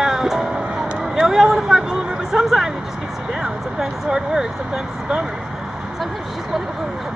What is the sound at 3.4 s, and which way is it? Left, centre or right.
Speech, centre.